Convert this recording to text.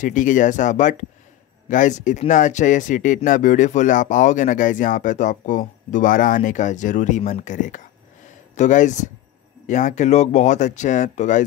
City के जैसा, but guys इतना अच्छा ये सिटी, इतना ब्यूटीफुल है। आप आओगे ना गाइज़ यहाँ पे तो आपको दोबारा आने का ज़रूर ही मन करेगा। तो गाइज़ यहाँ के लोग बहुत अच्छे हैं। तो गाइज़।